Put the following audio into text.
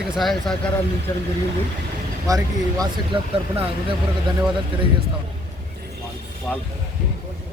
సహాయ సహకారాలు అందించడం జరిగింది. వారికి వాసవి క్లబ్ తరఫున హృదయపూర్వక ధన్యవాదాలు తెలియజేస్తాము.